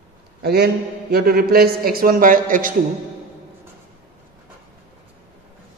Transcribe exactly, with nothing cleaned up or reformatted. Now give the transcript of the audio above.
Again you have to replace x one by x two.